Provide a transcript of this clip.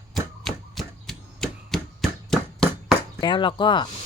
แล้วเราก็